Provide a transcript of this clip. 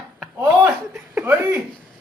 โอ้ยเฮ้ย